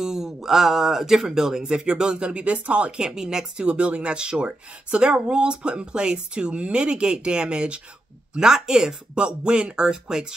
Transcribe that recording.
different buildings. If your building's going to be this tall, it can't be next to a building that's short. So there are rules put in place to mitigate damage, not if, but when earthquakes